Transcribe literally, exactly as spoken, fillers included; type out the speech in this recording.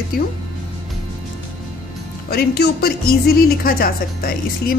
लेती हूँ और इनके ऊपर इजीली लिखा जा सकता है, इसलिए।